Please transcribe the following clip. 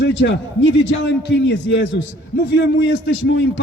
Życia. Nie wiedziałem, kim jest Jezus. Mówiłem mu, jesteś moim